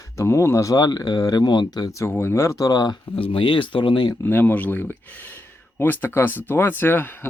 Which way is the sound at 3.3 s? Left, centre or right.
Left.